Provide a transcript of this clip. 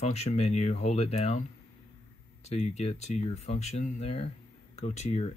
Function menu, hold it down till you get to your function there. Go to your